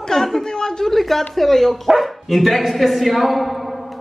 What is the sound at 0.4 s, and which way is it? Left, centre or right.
Speech, left.